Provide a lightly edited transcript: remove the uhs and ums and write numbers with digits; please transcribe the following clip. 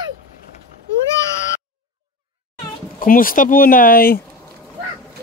Kumusta po, Nay?